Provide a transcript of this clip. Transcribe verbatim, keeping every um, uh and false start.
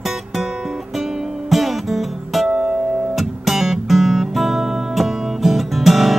(no speech)